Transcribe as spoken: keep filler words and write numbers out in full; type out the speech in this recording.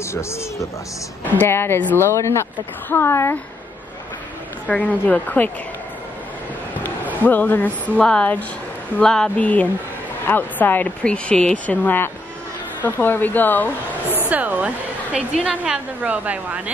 It's just the best. Dad is loading up the car. So we're gonna do a quick Wilderness Lodge lobby and outside appreciation lap before we go. So they do not have the robe I wanted.